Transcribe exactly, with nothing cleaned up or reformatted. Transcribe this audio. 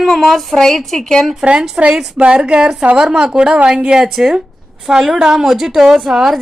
Momos, fried chicken, French fries, burger, shawarma கூட வாங்கியாச்சு. Falooda, mojito, Sharjah.